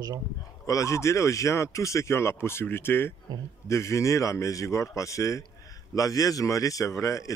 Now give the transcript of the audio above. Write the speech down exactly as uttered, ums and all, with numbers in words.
Gens? Voilà, je dirais aux gens, tous ceux qui ont la possibilité Mhm. de venir à Medjugorje, parce que la Vierge Marie, c'est vrai,